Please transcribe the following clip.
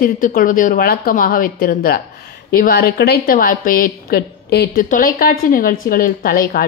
சிரித்துக் கொள்வதை ஒரு வழக்கமாக வைத்திருந்தார். இவ்வாறு கிடைத்த வாய்ப்பை ஏற்று தொலைக்காட்சி நிகழ்ச்சிகளில் தலை.